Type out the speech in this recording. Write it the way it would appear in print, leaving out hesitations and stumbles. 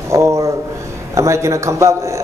Or am I gonna come back?